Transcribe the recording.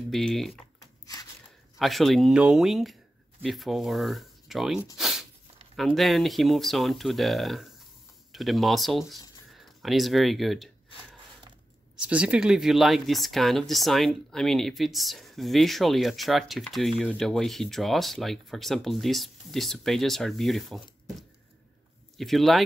Be actually knowing before drawing. And then he moves on to the muscles, and it's very good. Specifically, if you like this kind of design, I mean, if it's visually attractive to you, the way he draws, like for example, these two pages are beautiful. If you like